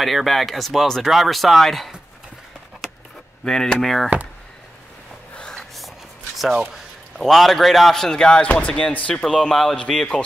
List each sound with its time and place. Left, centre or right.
0.0 s speech: centre
3.4 s speech: centre
5.3 s gasp: centre
6.3 s a sound: centre
7.2 s speech: centre